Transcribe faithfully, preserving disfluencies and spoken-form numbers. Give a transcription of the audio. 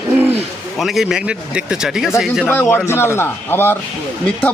অনেকেই ম্যাগনেট দেখতে চায়, ঠিক আছে? এই যে এটা কিন্তু ভাই অরিজিনাল না, আবার মিথ্যা।